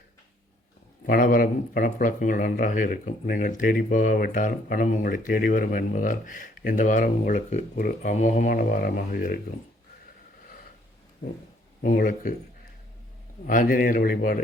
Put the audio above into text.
பணவரவும் பணப்புழக்கங்கள் நன்றாக இருக்கும். நீங்கள் தேடி போகாவிட்டாலும் பணம் உங்களை தேடி வரும் என்பதால் இந்த வாரம் உங்களுக்கு ஒரு அமோகமான வாரமாக இருக்கும். உங்களுக்கு ஆஞ்சநேயர் வழிபாடு.